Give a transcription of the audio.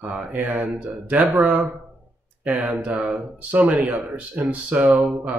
and Deborah, and so many others. And so